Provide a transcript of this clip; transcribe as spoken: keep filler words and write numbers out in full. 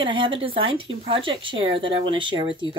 And I have a design team project share that I want to share with you guys.